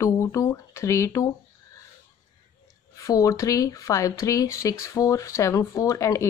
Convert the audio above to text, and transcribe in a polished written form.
2 2 3 2 4 3 5 3 6 4 7 4 and.